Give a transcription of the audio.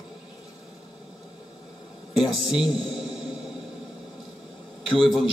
É assim que o Evangelho.